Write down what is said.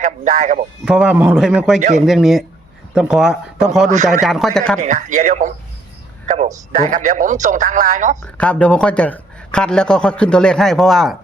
ครับได้ครับผม เพราะว่าหมอรวยไม่ค่อยเก่งเรื่องนี้ ต้องขอดูจากอาจารย์ค่อยจะคัด เก่งนะเดี๋ยวผม ครับผมได้ครับเดี๋ยวผมส่งทางไลน์เนาะ ครับเดี๋ยวผมค่อยจะคัดแล้วก็ค่อยขึ้นตัวเลขให้เพราะว่า